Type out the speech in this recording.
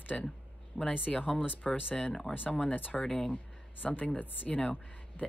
When I see a homeless person or someone that's hurting, something that's, you know,